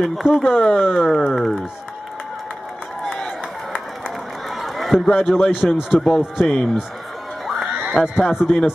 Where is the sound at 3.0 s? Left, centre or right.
Centre.